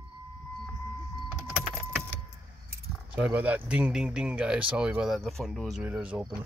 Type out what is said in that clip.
Sorry about that ding, ding, ding, guys. Sorry about that. The front door's is open.